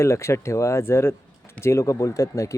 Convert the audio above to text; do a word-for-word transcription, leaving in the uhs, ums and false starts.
लक्षात ठेवा, जर जे लोक बोलतात ना की.